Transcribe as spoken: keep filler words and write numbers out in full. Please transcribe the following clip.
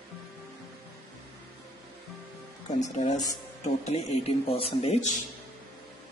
Consider as totally eighteen percentage.